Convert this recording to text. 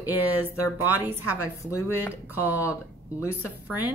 Is their bodies have a fluid called luciferin.